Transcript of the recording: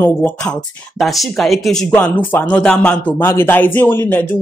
Not work out. That Chika Ike should go and look for another man to marry. That is it only Ned.